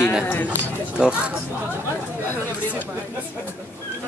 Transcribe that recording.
Rein. Doch.